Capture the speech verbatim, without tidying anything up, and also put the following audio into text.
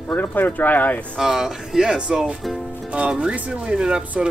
We're gonna play with dry ice. Uh, yeah, so um, recently in an episode